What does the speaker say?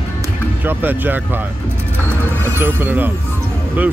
Drop that jackpot. Let's open it up. Boost.